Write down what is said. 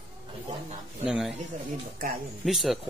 ហ្នឹងហើយ នេះគឺមានបកាយ នេះសើ។